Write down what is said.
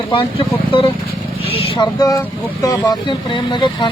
سرپنچ پتر شردا گپتا واسیاں پریم نگر۔